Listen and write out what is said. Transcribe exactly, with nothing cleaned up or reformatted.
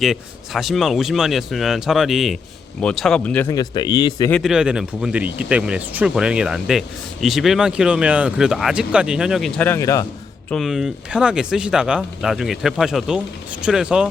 이게 사십만, 오십만이었으면 차라리 뭐 차가 문제 생겼을 때 에이에스 해드려야 되는 부분들이 있기 때문에 수출 보내는 게 나은데, 이십일만 킬로면 그래도 아직까지 현역인 차량이라 좀 편하게 쓰시다가 나중에 되파셔도 수출해서.